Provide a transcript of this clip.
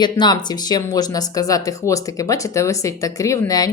В'єтнамців ще можна сказати, хвостики, бачите, висить так рівненько.